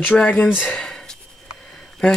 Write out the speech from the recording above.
Dragons.